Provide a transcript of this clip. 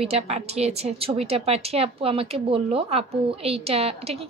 ছবিটা পাঠিয়েছে। ছবিটা পাঠিয়ে আপু আমাকে বলল, আপু এটা কি